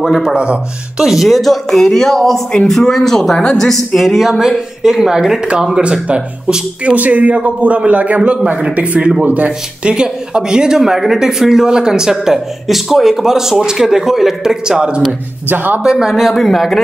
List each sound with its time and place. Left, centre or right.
0.2 s speech: centre
1.0 s speech: centre
4.1 s speech: centre
5.8 s speech: right
9.8 s speech: centre
15.4 s speech: right
15.8 s speech: centre
16.2 s speech: centre